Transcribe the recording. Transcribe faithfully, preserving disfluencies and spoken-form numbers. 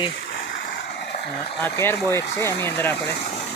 આ કેરબો એક છે, એની અંદર આપણે.